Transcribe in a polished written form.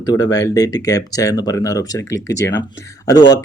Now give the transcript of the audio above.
ഇവിടെ validate captcha എന്ന് പറയുന്ന ഒരു ഓപ്ഷൻ ക്ലിക്ക് ചെയ്യണം. അത് ഓക്കെ.